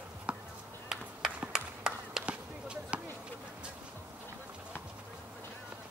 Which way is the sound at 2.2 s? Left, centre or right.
Centre.